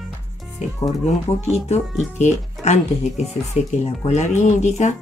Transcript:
Se corre un poquito y que antes de que se seque la cola vinílica.